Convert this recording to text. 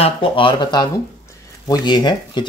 आपको और बता दूं वो ये है कि।